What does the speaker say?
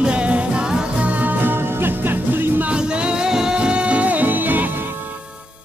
Kakak terima.